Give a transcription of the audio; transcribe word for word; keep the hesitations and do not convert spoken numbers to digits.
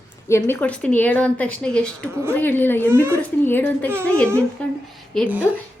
ಎಮ್ಮೆ ಕೊಡಿಸ್ತೀನಿ ಹೇಳು ಅಂದ ತಕ್ಷಣ ಎಷ್ಟು ಕೂಗ್ರು ಹೇಳಲಿಲ್ಲ. ಎಮ್ಮೆ ಕೊಡಿಸ್ತೀನಿ ಹೇಳು ಅಂದ ತಕ್ಷಣ ಎದ್ದು ನಿಂತ್ಕೊಂಡು ಎದ್ದು.